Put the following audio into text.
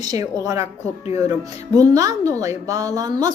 şey olarak kodluyorum. Bundan dolayı bağlanma